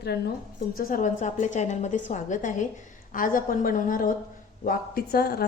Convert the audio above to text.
मित्रांनो, तुमचं सर्वांचं आपल्या चॅनलमध्ये स्वागत आहे. आज आपण बनवणार आहोत वाकटीचा.